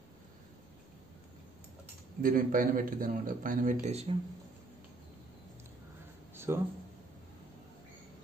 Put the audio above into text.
దీన్ని పైన పెట్టేది అనమాట. పైన పెట్టేసి సో.